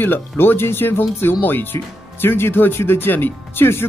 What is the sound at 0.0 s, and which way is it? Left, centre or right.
Speech, left.